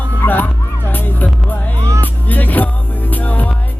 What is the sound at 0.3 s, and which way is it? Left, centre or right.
Music, left.